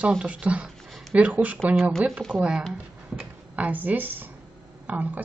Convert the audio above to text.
То, что верхушка у нее выпуклая, а здесь... А, ну.